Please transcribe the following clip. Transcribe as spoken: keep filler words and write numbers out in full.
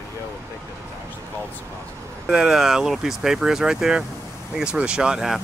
Video will think that it's actually called suppository. That uh, little piece of paper is right there. I think it's where the shot happened.